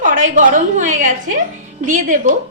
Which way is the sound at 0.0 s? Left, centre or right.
Right.